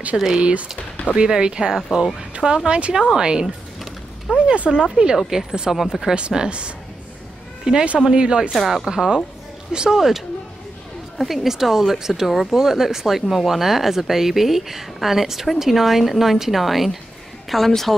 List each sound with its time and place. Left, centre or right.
0.4 s speech: right; by 6.1 s centre
6.1 s speech: right
8.5 s speech: centre
8.8 s speech: centre
9.9 s a woman's voice: centre